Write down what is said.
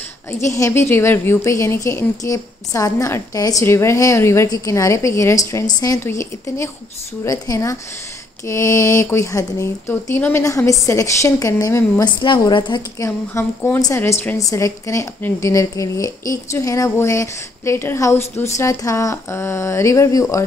ये है भी रिवर व्यू पे, यानी कि इनके साथ ना अटैच रिवर है और रिवर के किनारे पे ये रेस्टोरेंट्स हैं। तो ये इतने खूबसूरत हैं ना कि कोई हद नहीं। तो तीनों में ना हमें सिलेक्शन करने में मसला हो रहा था कि हम कौन सा रेस्टोरेंट सेलेक्ट करें अपने डिनर के लिए। एक जो है ना वो है प्लेटर हाउस, दूसरा था रिवर व्यू और।